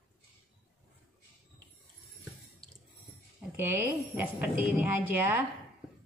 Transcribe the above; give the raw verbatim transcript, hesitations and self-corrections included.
Oke, udah seperti ini aja.